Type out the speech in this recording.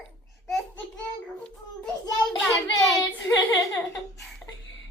Desteklerin kapısında şey var. Evet.